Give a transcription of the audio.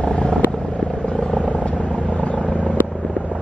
(no speech)